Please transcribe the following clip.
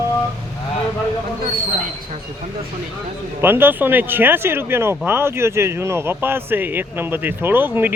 1586, 1586. 1586 રૂપિયાનો ભાવ થયો છે. જૂનો કપાસ છે, એક નંબરથી થોડોક મીડિયમ.